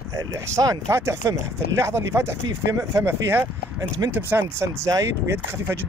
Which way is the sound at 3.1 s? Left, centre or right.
Right.